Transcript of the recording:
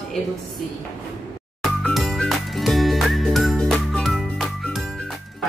Able to see.